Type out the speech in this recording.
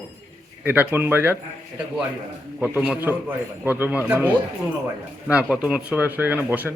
এটা কোন বাজার? এটা গোয়ারি বাজার। কত মৎস্য গোয়ারি বাজার। কত এটা বহুত পুরনো বাজার। না, কত মৎস্য ব্যবসায়ী এখানে বসেন?